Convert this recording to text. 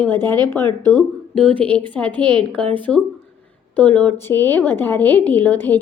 વધારે પડતું દૂધ એકસાથે એડ કરશું તો લોટ છે એ વધારે ઢીલો થઈ.